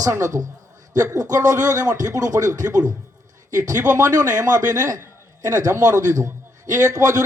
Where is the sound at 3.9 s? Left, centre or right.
Right.